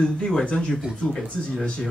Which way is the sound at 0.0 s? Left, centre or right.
Centre.